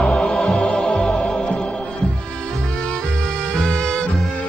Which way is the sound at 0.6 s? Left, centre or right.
Left.